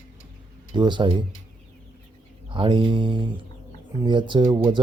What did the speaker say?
दिवस आहे आणि याचं वजन.